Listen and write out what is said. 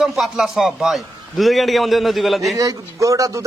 একদম পাতলা সব ভাই। দুধের গ্যারান্টি কেমন দেবেন ভাই দুই বেলা দিয়ে? এই গরুটা দুধ।